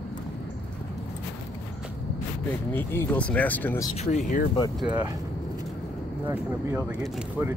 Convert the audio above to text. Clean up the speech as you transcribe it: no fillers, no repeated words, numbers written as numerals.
Big eagle's nest in this tree here, but I'm not going to be able to get any footage.